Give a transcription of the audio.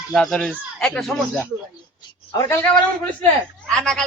যা তোর একটা সমস্যা। আবার কালকে আবার এমন করিস না। আর না।